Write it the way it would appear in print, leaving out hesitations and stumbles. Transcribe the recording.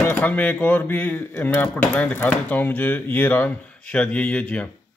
मेरे ख्याल में एक और भी मैं आपको डिज़ाइन दिखा देता हूँ। मुझे ये रहा, शायद यही है, जी हाँ।